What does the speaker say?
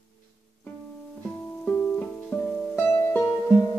(no speech)